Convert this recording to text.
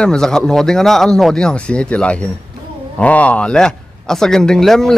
100 hlaw ding a na, an hlaw ding hang sie ti lai hin. Aw, le, a sak inring lem.